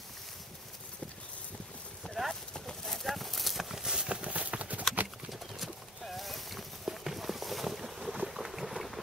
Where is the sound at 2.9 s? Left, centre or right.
Centre; by 4.2 s right.